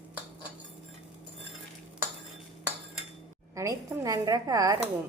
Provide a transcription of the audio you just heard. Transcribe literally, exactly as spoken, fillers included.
அனைத்தும் நன்றாக ஆறவும்.